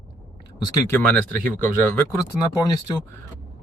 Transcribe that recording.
Оскільки в мене страхівка вже використана повністю.